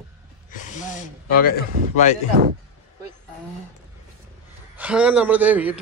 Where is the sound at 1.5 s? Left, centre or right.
Left.